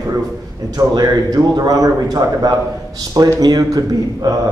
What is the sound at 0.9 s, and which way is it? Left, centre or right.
A man's voice, right.